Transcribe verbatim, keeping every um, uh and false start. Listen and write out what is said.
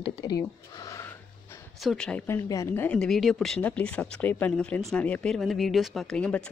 தெரியும். So try பண்ணி பாருங்க. இந்த வீடியோ பிடிச்சிருந்தா ப்ளீஸ் சப்ஸ்கிரைப் பண்ணுங்கள் ஃப்ரெண்ட்ஸ். நிறைய பேர் வந்து வீடியோஸ் பார்க்குறீங்க, பட்.